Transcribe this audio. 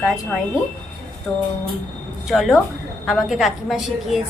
কাজ হয়নি। তো চলো, আমাকে কাকিমা শিখিয়েছে।